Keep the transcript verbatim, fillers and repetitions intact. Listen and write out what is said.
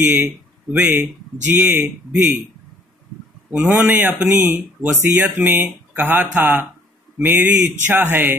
वे जिए भी। उन्होंने अपनी वसीयत में कहा था, मेरी इच्छा है।